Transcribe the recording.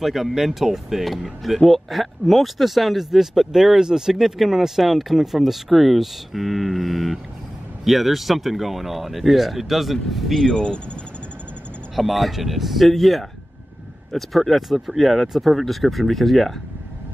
Like a mental thing. That Well, most of the sound is this, but there is a significant amount of sound coming from the screws. Yeah, there's something going on. It doesn't feel homogeneous. Yeah. That's the perfect description because yeah.